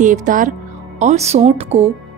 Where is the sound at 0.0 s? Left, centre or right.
Right.